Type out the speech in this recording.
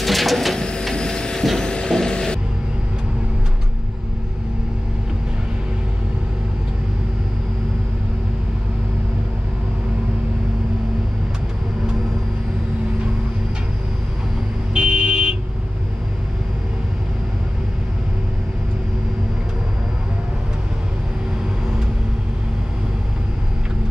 (no speech)